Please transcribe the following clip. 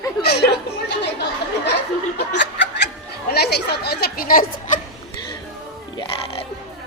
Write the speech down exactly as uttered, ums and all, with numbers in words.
Wala sa isang taon sa Pinas. Yan.